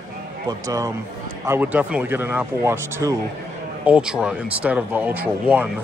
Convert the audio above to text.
But I would definitely get an Apple Watch 2 Ultra instead of the Ultra 1.